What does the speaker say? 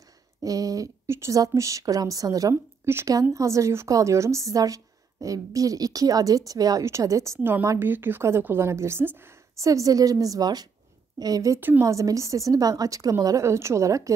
360 gram sanırım. Üçgen hazır yufka alıyorum. Sizler 1-2 adet veya 3 adet normal büyük yufka da kullanabilirsiniz. Sebzelerimiz var. Ve tüm malzeme listesini ben açıklamalara ölçü olarak